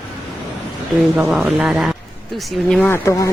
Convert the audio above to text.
အတွင်းဘဝကိုလာတာသူ့ဆီကိုညီမသွား။